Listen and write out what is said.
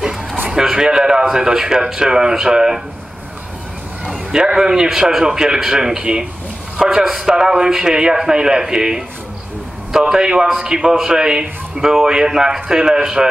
Już wiele razy doświadczyłem, że jakbym nie przeżył pielgrzymki, chociaż starałem się jak najlepiej, to tej łaski Bożej było jednak tyle, że